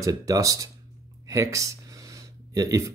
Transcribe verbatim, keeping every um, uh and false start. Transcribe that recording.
It's a dust hex. If